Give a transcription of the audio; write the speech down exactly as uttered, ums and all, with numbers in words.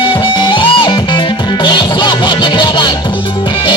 Yesu akwatĩkĩa bantu.